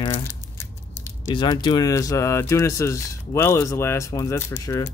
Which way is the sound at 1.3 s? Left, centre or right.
Centre.